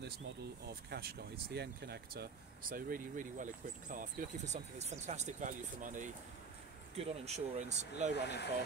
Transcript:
This model of Qashqai, it's the N-Connecta, so really, really well equipped car. If you're looking for something that's fantastic value for money, good on insurance, low running costs.